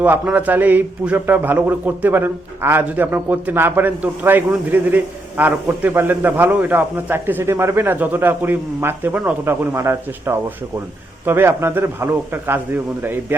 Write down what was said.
তো আপনারা চাইলে এই পুশ আপটা ভালো করে করতে পারেন, আর যদি আপনারা করতে না পারেন তো ট্রাই করুন ধীরে ধীরে, আর করতে পারলেন তা ভালো। এটা আপনার 4টে সেটে মারবেন, আর যতটা করে মারতে পারেন অতটা করে মারার চেষ্টা অবশ্যই করুন, তবে আপনাদের ভালো একটা কাজ দেবে বন্ধুরা। এই।